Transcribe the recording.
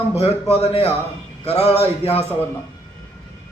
ಭಯೋತ್ಪಾದನೆಯ ಕರಾಳ ಇತಿಹಾಸವನ್ನು.